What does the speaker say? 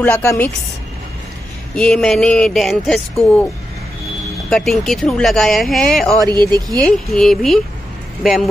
का मिक्स, ये मैंने डेंथस को कटिंग के थ्रू लगाया है। और ये देखिए, ये भी बैम्बू।